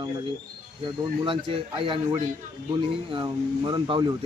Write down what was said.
म्हणजे या दोन मुलांचे आई आणि वडील दोन्ही मरण पावले होते.